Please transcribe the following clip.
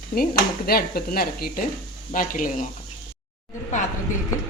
ഇനി നമുക്കിത് അടുപ്പത്ത് നിന്ന് ഇറക്കിയിട്ട് ബാക്കിയുള്ളത് നോക്കാം. ഇതൊരു പാത്രത്തിലേക്ക്.